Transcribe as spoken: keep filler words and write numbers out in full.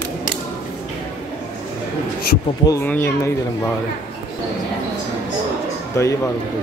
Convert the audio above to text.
Şu Popolo'nun yerine gidelim bari. Dayı var burada.